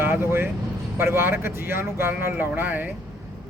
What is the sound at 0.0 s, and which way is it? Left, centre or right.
Speech, right.